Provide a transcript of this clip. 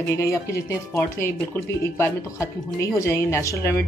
लगेगा। ये आपके जितने स्पॉट्स हैं ये बिल्कुल भी एक बार में तो ख़त्म नहीं हो जाएंगे। Natural remedy.